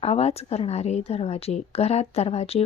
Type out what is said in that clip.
आवाज करणारे दरवाजे. घरात दरवाजे.